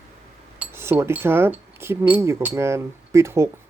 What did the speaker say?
สวัสดีครับ คลิปนี้อยู่กับงานปิด 6